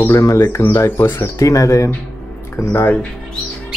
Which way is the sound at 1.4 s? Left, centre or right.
Left.